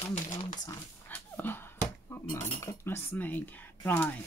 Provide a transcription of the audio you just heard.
Don't I? Oh my goodness me. Right.